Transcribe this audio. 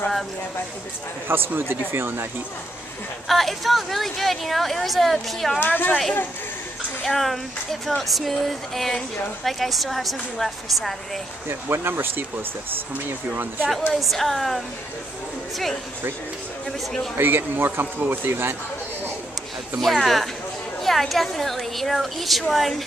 How smooth did you feel in that heat? It felt really good, you know. It was a PR, but it felt smooth and like I still have something left for Saturday. Yeah. What number steeple is this? How many of you run this year? That was 3. 3? Number 3. Are you getting more comfortable with the event the more you do it? Yeah, definitely. You know, each one.